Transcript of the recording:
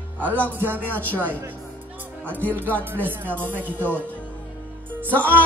A long time I try. Until God bless me, I'm gonna make it out. So all